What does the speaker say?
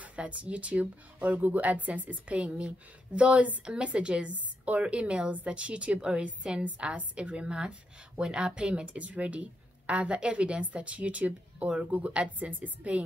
That YouTube or Google AdSense is paying me. Those messages or emails that YouTube always sends us every month when our payment is ready are the evidence that YouTube or Google AdSense is paying.